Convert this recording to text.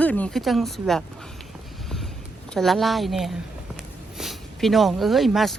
คืนนี้คือจังสิแบบ จะละลายเนี่ย พี่น้องเอ้ยมา